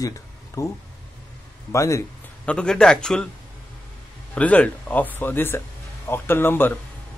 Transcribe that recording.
To binary. Now to get the actual result of this octal number,